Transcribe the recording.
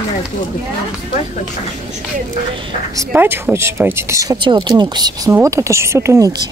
Спать хочешь пойти? Ты же хотела тунику себе. Вот это ж все туники.